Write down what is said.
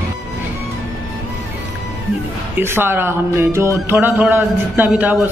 ये सारा हमने जो थोड़ा थोड़ा जितना भी था वो।